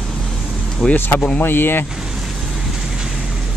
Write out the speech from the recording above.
ويسحبوا المية.